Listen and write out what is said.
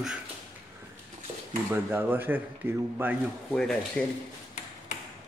Y mandado a hacer, tiene un baño fuera de serie.